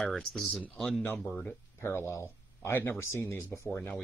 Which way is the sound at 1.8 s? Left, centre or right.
Left.